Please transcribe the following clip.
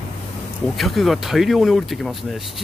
お客が大量に降りてきますね。7